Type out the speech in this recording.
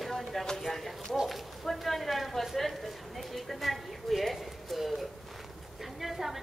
혼전이라고 이야기하고, 혼전이라는 것은 그 장례식이 끝난 이후에 그 3년상을.